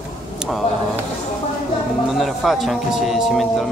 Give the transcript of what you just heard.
No, non era facile, anche se mentalmente.